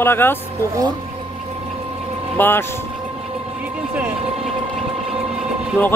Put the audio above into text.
কলা গাছ, পুকুর, বাঁশ।